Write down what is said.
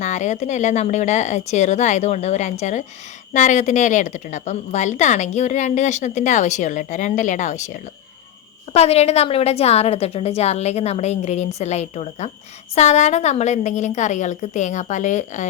നാരകത്തിന്റെ ഇല നമ്മുടെ ഇവിടെ ചെറുതായതുകൊണ്ട് ഒരു 5-6 നാരകത്തിന്റെ ഇല എടുത്തിട്ടുണ്ട്. അപ്പം വലുതാണെങ്കിൽ ഒരു 2 കഷ്ണത്തിന്റെ ആവശ്യമുള്ളൂ കേട്ടോ, 2 ഇലയുടെ ആവശ്യമുള്ളൂ. അപ്പോൾ അതിനുവേണ്ടി നമ്മളിവിടെ ജാർ എടുത്തിട്ടുണ്ട്. ജാറിലേക്ക് നമ്മുടെ ഇൻഗ്രീഡിയൻസ് എല്ലാം ഇട്ട് കൊടുക്കാം. സാധാരണ നമ്മൾ എന്തെങ്കിലും കറികൾക്ക് തേങ്ങാപ്പാൽ